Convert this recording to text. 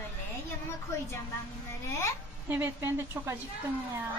Böyle yanıma koyacağım ben bunları. Evet, ben de çok acıktım ya.